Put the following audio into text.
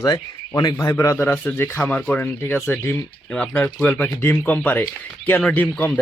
যায়। অনেক ভাই ব্রাদার আছে যে খামার করেন, ঠিক আছে, ডিম আপনার কোয়েল পাখি ডিম কম পারে, কেন ডিম কম দেয়?